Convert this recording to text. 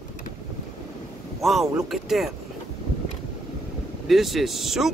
Wow, look at that. This is super.